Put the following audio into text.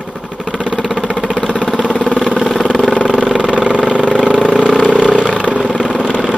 (no speech)